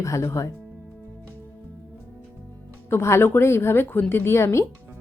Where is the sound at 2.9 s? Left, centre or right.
Left.